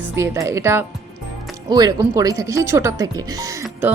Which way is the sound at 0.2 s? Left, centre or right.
Centre.